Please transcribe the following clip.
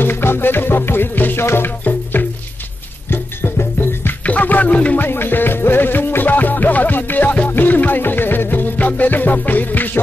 Kambele ba pui shoro. Agwa ni mainde we shungba logati dia ni mainde kambele ba pui.